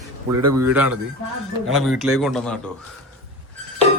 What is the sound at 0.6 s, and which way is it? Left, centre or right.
A man's voice, centre.